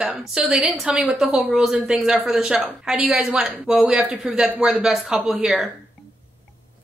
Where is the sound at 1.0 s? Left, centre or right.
Centre.